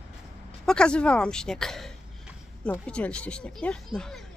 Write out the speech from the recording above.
Pokazywałam śnieg. No, widzieliście śnieg, nie? No.